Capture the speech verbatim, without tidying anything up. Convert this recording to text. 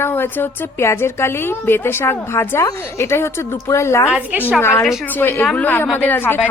হয়েছে হচ্ছে পেঁয়াজের কালি, বেতে শাক ভাজা, এটাই হচ্ছে দুপুরের লাঞ্চ। আজকে সকালটা শুরু আর হচ্ছে করলাম এগুলোই আমাদের আজকে। খাবার।